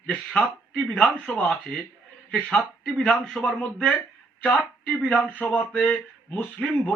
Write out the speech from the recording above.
যে 7টি বিধানসভা আছে, সেই 7টি বিধানসভার মধ্যে 4টি বিধানসভাতে মুসলিম।